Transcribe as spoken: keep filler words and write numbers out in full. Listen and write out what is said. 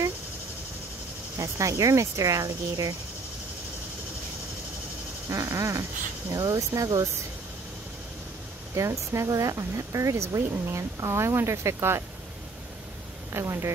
That's not your Mister Alligator. Uh-uh. No snuggles. Don't snuggle that one. That bird is waiting, man. Oh, I wonder if it got... I wonder.